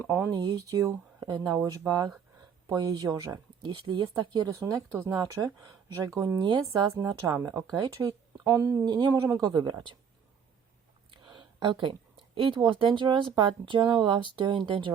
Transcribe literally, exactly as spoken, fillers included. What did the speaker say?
On jeździł e, na łyżwach po jeziorze. Jeśli jest taki rysunek, to znaczy, że go nie zaznaczamy, ok? Czyli on nie, nie możemy go wybrać. Ok. It was dangerous, but Jono loves doing dangerous.